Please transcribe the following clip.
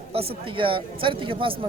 5 থেকে 4 থেকে 5 মাস।